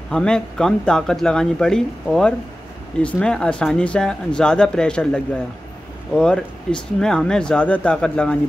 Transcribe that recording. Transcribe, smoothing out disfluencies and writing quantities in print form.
हमें कम ताकत लगानी पड़ी और इसमें आसानी से ज़्यादा प्रेशर लग गया और इसमें हमें ज़्यादा ताकत लगानी।